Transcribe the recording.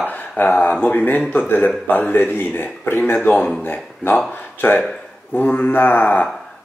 movimento delle ballerine, prime donne, no? Cioè una